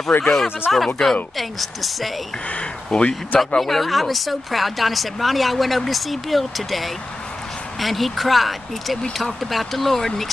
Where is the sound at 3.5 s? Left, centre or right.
Centre.